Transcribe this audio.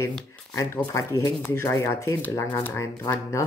Den Eindruck hat, die hängen sich ja jahrzehntelang an einen dran, ne?